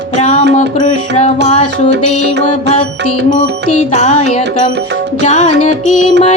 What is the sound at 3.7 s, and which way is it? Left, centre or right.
Music, left.